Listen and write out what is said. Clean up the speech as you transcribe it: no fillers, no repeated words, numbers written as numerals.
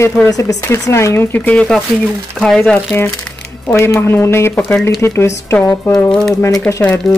ये थोड़े से बिस्किट्स लाई हूँ क्योंकि ये काफ़ी खाए जाते हैं। और ये महनूर ने ये पकड़ ली थी ट्विस्ट टॉप, और मैंने कहा शायद